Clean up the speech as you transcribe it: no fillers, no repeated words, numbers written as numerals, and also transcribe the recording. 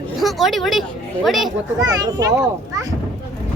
ಓಡಿ ಓಡಿ ಓಡಿ. ಗೊತ್ತು.